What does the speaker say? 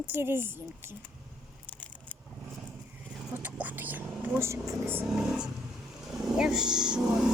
Такі резинки. Откуда я? Боже, вони сидить. Я в шокі.